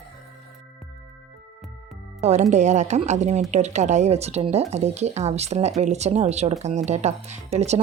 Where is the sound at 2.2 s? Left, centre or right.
Right.